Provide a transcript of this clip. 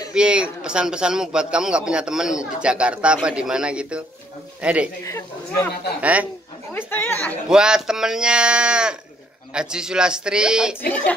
Piye pesan-pesanmu buat kamu nggak punya temen di Jakarta apa di mana gitu? Eh, Dek. Eh? Buat temennya Haji Sulastri.